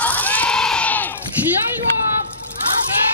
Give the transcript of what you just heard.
気合を。